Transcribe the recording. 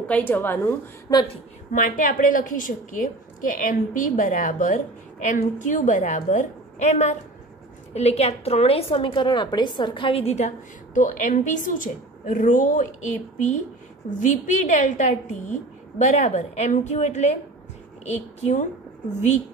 રોકાઈ જવાનું નથી. માટે આપણે લખી શકીએ કે એમપી બરાબર એમક્યુ બરાબર એમઆર. એટલે કે આ ત્રણેય સમીકરણ આપણે સરખાવી દીધા. તો એમપી શું છે? Rho AP VP delta T બરાબર એમક્યુ એટલે એક્યુ વી.